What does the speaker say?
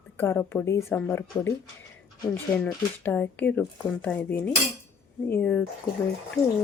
ಖಾರ ಪುಡಿ, ಸಾಂಬಾರು ಪುಡಿ, ಹುಣಸೆಹಣ್ಣು ಇಷ್ಟು ಹಾಕಿ ರುಬ್ಕೊತಾ ಇದ್ದೀನಿ. ರುಬ್ಕೊಬಿಟ್ಟು.